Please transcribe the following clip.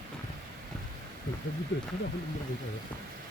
저기들 쳐다보는 거예요.